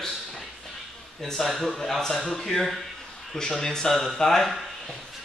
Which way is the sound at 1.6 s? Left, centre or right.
Centre.